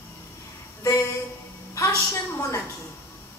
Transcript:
The Persian monarchy.